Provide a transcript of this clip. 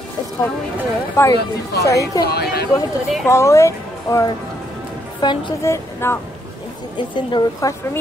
It's called Fire Group. So you can go ahead to follow it or friends with it. Now it's in the request for me.